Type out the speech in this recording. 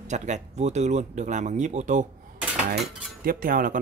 Chặt gạch vô tư luôn, được làm bằng nhíp ô tô. Đấy. Tiếp theo là con.